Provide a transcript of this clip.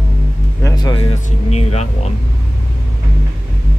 That's how I actually knew that one.